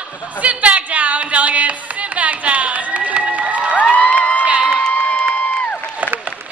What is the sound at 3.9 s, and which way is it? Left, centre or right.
Crowd, left.